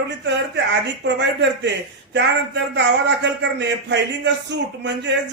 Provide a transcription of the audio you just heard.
तर ते अधिक प्रभावी ठरते. त्यानंतर दावा दाखल करणे, फायलिंग अ सूट म्हणजे.